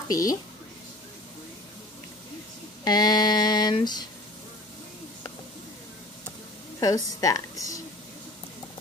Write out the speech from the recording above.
Copy and post that.